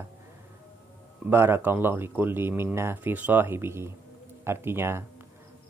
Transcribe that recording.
Barakallahu likulli minna fi sahibihi. Artinya,